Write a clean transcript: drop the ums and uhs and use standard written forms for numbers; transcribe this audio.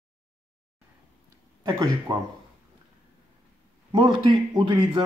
Eccoci qua. Molti utilizzano